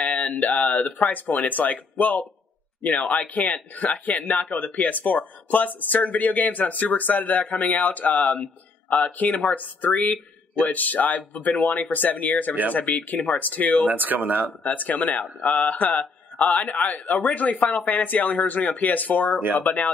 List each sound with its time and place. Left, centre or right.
0.0 s a sound: left
1.0 s speech: left
13.8 s speech: right
14.6 s speech: left